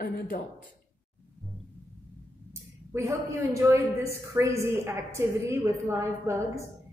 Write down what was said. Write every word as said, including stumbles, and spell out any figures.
an adult. We hope you enjoyed this crazy activity with live bugs.